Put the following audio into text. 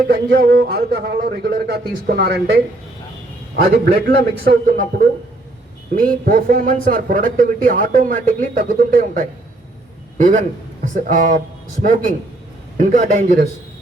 గంజావో ఆల్కహాలో రెగ్యులర్గా తీసుకున్నారంటే అది బ్లడ్లో మిక్స్ అవుతున్నప్పుడు మీ performance are productivity automatically తగ్గుతుంటే ఉంటాయి. ఈవెన్ స్మోకింగ్ ఇంకా డేంజరస్.